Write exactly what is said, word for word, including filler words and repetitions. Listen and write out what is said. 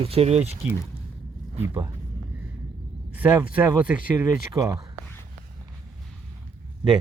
Черв'ячків. Типа. Все, все в оцих черв'ячках. Де?